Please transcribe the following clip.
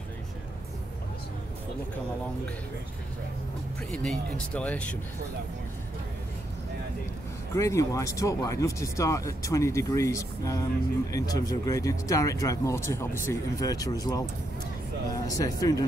If we look on along, pretty neat installation. Gradient wise, torque wide, enough to start at 20 degrees in terms of gradient. Direct drive motor, obviously inverter as well. I say 300.